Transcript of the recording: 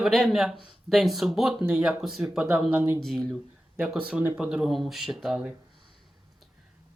Время день суботний якось випадав на неділю. Якось вони по-другому считали.